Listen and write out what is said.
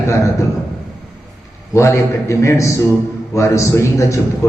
అధికారతలో వాళ్ళ యొక్క డిమాండ్స్ వారు స్వయంగా చెప్పుకో.